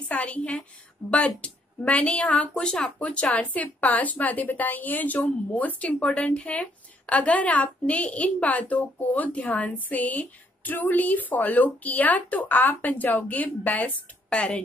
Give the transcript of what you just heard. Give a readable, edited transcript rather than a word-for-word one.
सारी हैं, बट मैंने यहाँ कुछ आपको 4 से 5 बातें बताई हैं जो मोस्ट इम्पोर्टेंट है। अगर आपने इन बातों को ध्यान से ट्रूली फॉलो किया तो आप बन जाओगे बेस्ट पेरेंट।